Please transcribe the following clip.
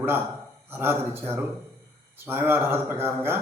కూడా అర్హతనిచ్చారు. స్వామివారి అర్హత ప్రకారంగా.